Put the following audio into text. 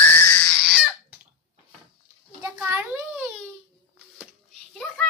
এটা কার মেয়ে? এটা কার?